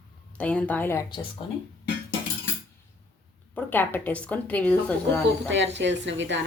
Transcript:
తగినంత oil add చేసుకొని ఇప్పుడు క్యాప్ పెట్టేసుకొని 3 విజిల్స్ పోపు తయారు చేయాల్సిన విధానం.